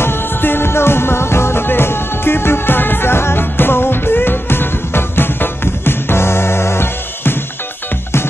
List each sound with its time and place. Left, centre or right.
0.0 s music: left